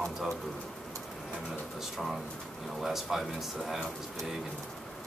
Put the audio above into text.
Pumped up with having a strong, last 5 minutes to the half was big, and.